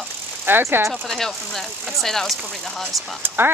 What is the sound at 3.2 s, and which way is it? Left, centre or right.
Speech, right.